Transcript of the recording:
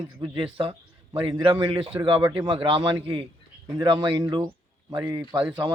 కృషి చేస్తా. మరి ఇందిరమ్మ ఇండ్లు ఇస్తారు కాబట్టి మా గ్రామానికి ఇందిరమ్మ ఇండ్లు మరి 10 సంవత్సరాలు.